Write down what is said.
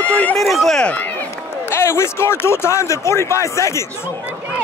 3 minutes left. Hey, we scored 2 times in 45 seconds.